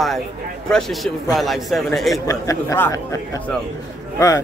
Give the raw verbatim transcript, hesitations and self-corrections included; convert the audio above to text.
Pressure shit was probably like seven or eight, but he was rocking. So. All right.